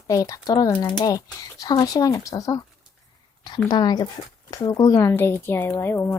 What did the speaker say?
백이 다 떨어졌는데 사갈 시간이 없어서 간단하게 불고기 만들기 DIY.